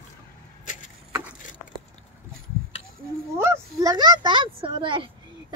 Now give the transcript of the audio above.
वो लगातार सो रहा है।